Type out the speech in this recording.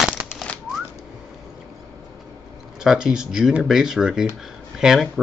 Tatis Jr. base rookie. Panik.